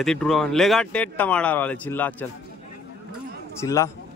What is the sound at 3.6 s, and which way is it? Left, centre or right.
Speech, centre.